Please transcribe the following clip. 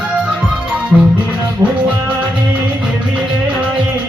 સુધીર ભુવાની દેવી રે આઈ.